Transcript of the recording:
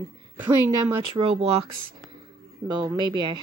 Playing that much Roblox. Well, maybe I